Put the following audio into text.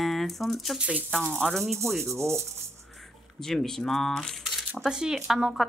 ちょっと一旦アルミホイルを準備します。私、買っ